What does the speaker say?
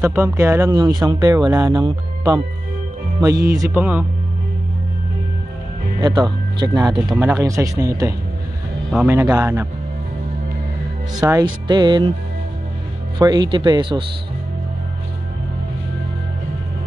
Pump, kaya lang yung isang pair wala nang pump. May Yeezy pa nga oh. Eto, check natin to. Malaki yung size na ito eh. Baka may naghahanap. Size 10, 480 pesos.